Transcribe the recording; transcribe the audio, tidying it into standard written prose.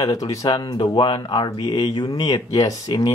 Ada tulisan The One RBA Unit. Yes, ini